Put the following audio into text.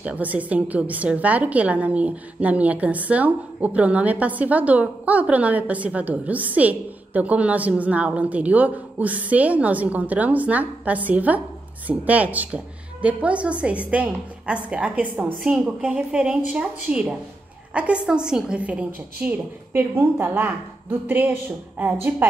Vocês têm que observar o que lá na minha canção, o pronome é passivador. Qual é o pronome passivador? O C. Então, como nós vimos na aula anterior, o C nós encontramos na passiva sintética. Depois vocês têm a questão 5, que é referente à tira. A questão 5, referente à tira, pergunta lá do trecho de